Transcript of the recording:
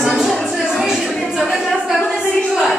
Це ви зараз.